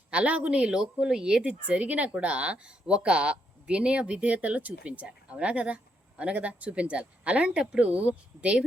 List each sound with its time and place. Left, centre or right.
0.1 s a woman's voice: right